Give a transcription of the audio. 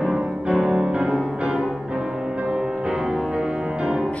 (no speech)